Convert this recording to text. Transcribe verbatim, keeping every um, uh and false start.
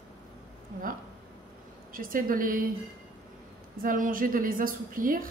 Voilà. J'essaie de les allonger, de les assouplir.